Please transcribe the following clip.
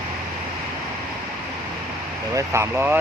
เปิดไว้